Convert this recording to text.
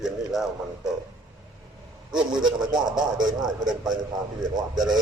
อย่างนี้แล้วมันก็ ร่วมมือกับธรรมชาติได้โดยง่ายก็เดินไปในทางที่เรียกว่าเจริญ